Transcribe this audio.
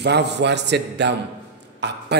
Va voir cette dame à.